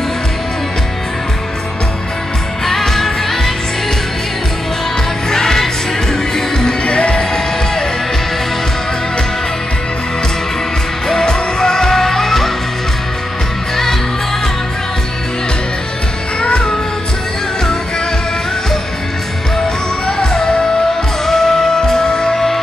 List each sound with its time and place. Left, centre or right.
2.6 s music: centre
5.3 s music: centre
6.8 s music: left
11.1 s music: left
20.1 s music: left